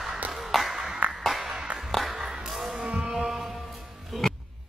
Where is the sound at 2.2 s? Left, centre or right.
Right.